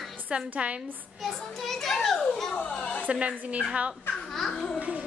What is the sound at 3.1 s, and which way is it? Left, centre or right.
Speech, right.